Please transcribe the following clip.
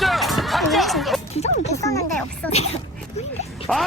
기가 막혔는데 없었어요.